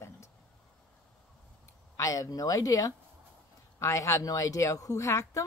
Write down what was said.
I have no idea. I have no idea who hacked them.